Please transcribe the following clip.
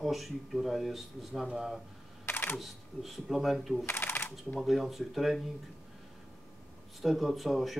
Oshee, która jest znana z suplementów wspomagających trening. Z tego, co się